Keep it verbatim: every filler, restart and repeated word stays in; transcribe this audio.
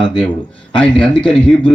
దేవుడు ఆయన్ని. అందుకని హీబ్రూ.